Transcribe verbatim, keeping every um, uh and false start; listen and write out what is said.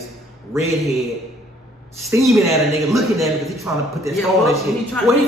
Redhead steaming at a nigga, looking at him because he trying to put that star on that Yeah, well, shit. He trying Well, he